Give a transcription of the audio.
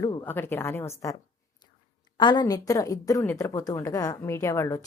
అక్కడికి రానే వస్తారు. అలా ఇద్దరు నిద్రపోతూ ఉండగా మీడియా వాళ్ళు వచ్చి.